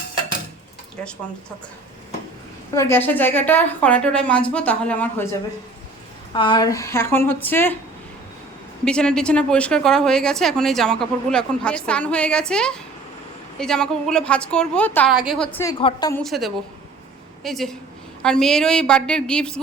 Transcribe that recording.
Gas বন্ধ থাক। এবার গ্যাসের জায়গাটা কড়াই টড়াই মাজবো, তাহলে আমার হয়ে যাবে। আর এখন হচ্ছে বিছানা টিছানা পরিষ্কার করা হয়ে গেছে। এখন এই জামা কাপড়গুলো এখন ভাঁজ স্নান হয়ে গেছে, এই জামা কাপড়গুলো ভাঁজ করবো। তার আগে হচ্ছে এই ঘরটা মুছে দেবো। এই যে, আর মেয়ের ওই বার্থডের গিফটস।